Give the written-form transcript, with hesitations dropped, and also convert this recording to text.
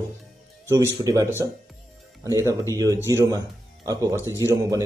24 फुटे बाटो छ। अनि यतापट्टि यो जिरोमा अर्को घर चाहिँ जिरोमा बनेको।